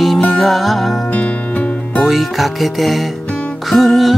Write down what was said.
君が追いかけてくる。